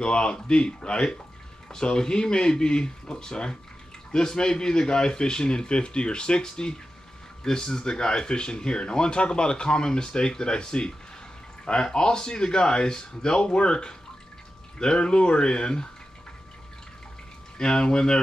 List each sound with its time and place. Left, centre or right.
0.0 s speech: left
17.6 s speech: left